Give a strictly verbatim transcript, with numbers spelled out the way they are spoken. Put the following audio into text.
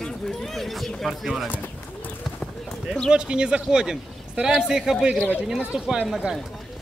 Партнерами. Кружочки не заходим. Стараемся их обыгрывать и не наступаем ногами.